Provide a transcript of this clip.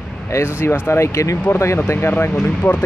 Eso sí va a estar ahí, que no importa que no tenga rango, no importa.